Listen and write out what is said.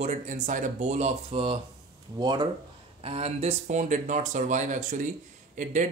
Put it inside a bowl of water, and this phone did not survive actually. It did.